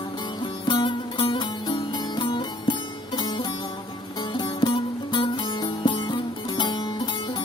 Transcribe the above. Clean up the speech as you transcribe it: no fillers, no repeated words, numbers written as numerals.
(no speech)